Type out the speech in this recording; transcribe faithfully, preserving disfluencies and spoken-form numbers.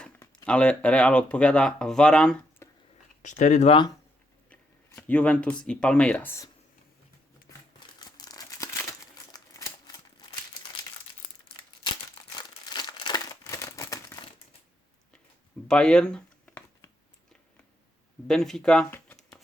Ale Real odpowiada. Varane cztery dwa. Juventus i Palmeiras. Bayern, Benfica.